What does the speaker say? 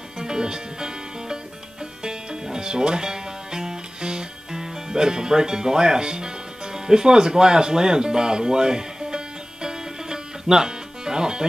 Interesting. Kind of, sort of. Bet if I break the glass. This was a glass lens, by the way. It's not, I don't think.